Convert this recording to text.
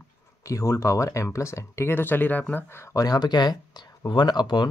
की whole power m plus n, ठीक है। तो चल ही रहा है अपना। और यहाँ पे क्या है, 1 अपॉन।